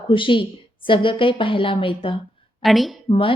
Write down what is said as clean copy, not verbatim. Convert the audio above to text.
खुशी सगळं काही पाहायला मिळतं आणि मन.